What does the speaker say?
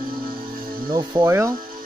No foil.